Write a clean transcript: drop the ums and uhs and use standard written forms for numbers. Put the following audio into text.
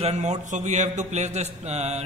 Run mode, so we have to place the